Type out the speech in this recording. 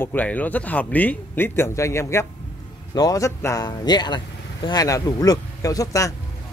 Một củ đẩy nó rất hợp lý, lý tưởng cho anh em ghép. Nó rất là nhẹ này, thứ hai là đủ lực, hiệu suất ra.